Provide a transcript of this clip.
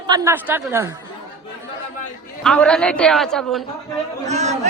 50 टाकलं. आवराले ठेवायचा बोन.